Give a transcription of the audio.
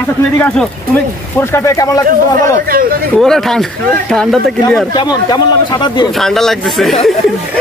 আচ্ছা, তুমি এদিকে আসো, তুমি পুরস্কার পেয়ে কেমন লাগছে তোমার বলো? ওরা ঠান্ডাতে ক্লিয়ার। কেমন কেমন লাগে সাঁতার দিয়ে? ঠান্ডা লাগতেছে।